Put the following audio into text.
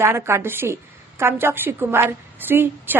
ప్రధాన కార్యదర్శి కంజాక్షి కుమార్, శ్రీ.